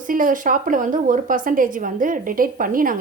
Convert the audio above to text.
சில ஷாப்பில் வந்து 1% வந்து டிடெக்ட் பண்ணி நாங்கள்.